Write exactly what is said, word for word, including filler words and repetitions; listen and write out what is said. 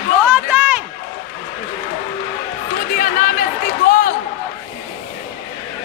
Dodaj! Sudija namesti gol!